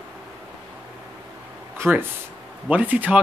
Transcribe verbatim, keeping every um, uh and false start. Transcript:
Chris, what is he talking?